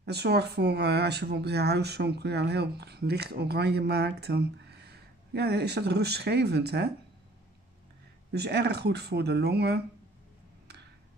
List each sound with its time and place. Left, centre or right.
0.0 s speech: right
8.3 s speech: right